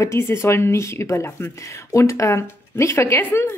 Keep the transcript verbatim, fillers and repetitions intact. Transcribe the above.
Diese sollen nicht überlappen. Und ähm, nicht vergessen,